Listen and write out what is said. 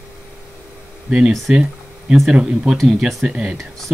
Then you say, instead of importing, you just say add. So